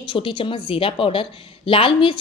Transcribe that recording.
छोटी चम्मच जीरा पाउडर, लाल मिर्च।